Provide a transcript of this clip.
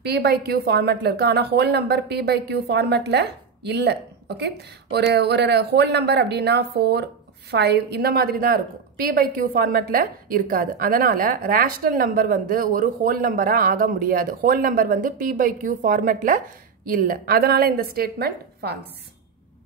P by Q ஃபார்மேட்டில் இருக்குது. ஆனால் whole number P by Q ஃபார்மேட்டில் இல்லை. ஓகே, ஒரு ஹோல் நம்பர் அப்படின்னா 4, 5 இந்த மாதிரி தான் இருக்கும். P by Q ஃபார்மேட்டில் இருக்காது. அதனால் ரேஷ்னல் நம்பர் வந்து ஒரு ஹோல் நம்பராக ஆக முடியாது. ஹோல் நம்பர் வந்து P by Q ஃபார்மேட்டில் இல்லை. அதனால் இந்த ஸ்டேட்மெண்ட் ஃபால்ஸ்.